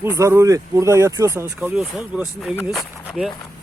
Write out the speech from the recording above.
Bu zaruri. Burada yatıyorsanız, kalıyorsanız burası sizin eviniz ve